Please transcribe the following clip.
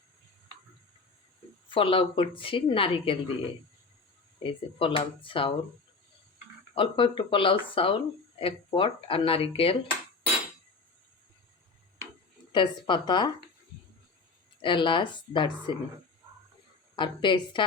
পোলাও করছি নারিকেল দিয়ে। এই যে পোলাও চাউল, অল্প একটু পোলাও চাউল এক পট, আর নারিকেল, তেজপাতা, এলাচ, দারচিনি আর পেঁয়াজটা।